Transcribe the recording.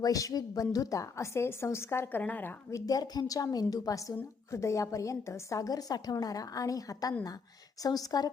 वैश्विक बंधुता असे संस्कार करणारा, विद्यार्थ्यांच्या मेंदूपासून हृदयापर्यंत सागर साठवणारा आणि हातांना संस्कार.